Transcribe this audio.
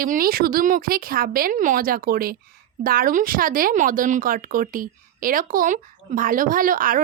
এমনি শুধু মুখে খাবেন মজা করে, দারুণ স্বাদে মদন কটকটি। এরকম ভালো ভালো আরও।